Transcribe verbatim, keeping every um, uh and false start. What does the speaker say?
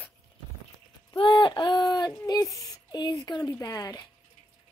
But, uh, this is gonna be bad.